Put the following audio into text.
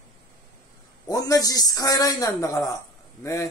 同じスカイラインなんだからね。